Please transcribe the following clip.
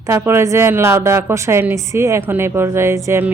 তারপরে যে লাউটা কষায় নিছি। এখন এই পর্যায়ে যে আমি